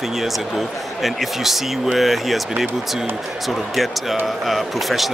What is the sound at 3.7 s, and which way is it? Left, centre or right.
Speech, centre.